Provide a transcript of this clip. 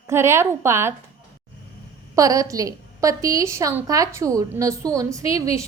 खऱ्या रूपात परतले. पती शंखाचूड नसून श्री.